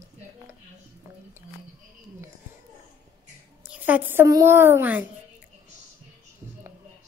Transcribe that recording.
That's the small one.